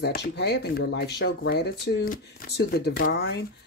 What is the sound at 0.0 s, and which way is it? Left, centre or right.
Speech, left.